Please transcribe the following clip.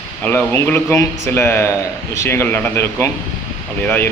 அதனால் உங்களுக்கும் சில விஷயங்கள் நடந்திருக்கும். அப்படி ஏதாவது.